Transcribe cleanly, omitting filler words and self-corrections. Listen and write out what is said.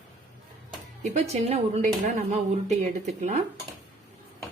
இப்போ சின்ன உருண்டைகளை நம்ம உருட்டி எடுத்துக்கலாம்.